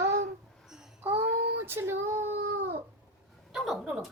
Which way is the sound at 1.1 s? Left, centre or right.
Right.